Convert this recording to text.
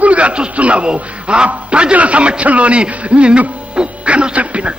చూస్తున్నావో ఆ ప్రజల సమక్షంలోని నిన్ను కుక్కను చంపినట్టు.